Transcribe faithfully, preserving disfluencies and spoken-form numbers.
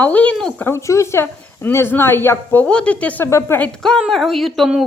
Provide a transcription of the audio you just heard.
Малину, кручуся, не знаю, як поводити себе перед камерою, тому.